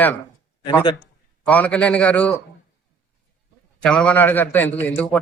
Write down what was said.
ఎందుకంటే పవన్ కళ్యాణ్ గారు చంద్రబాబు నాయుడు గారితో ఎందుకు?